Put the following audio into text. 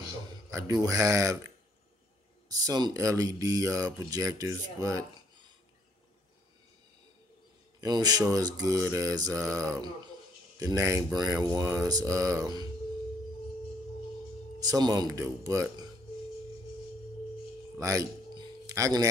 I do have some LED projectors, but they don't show as good as the name brand ones. Some of them do, but like I can.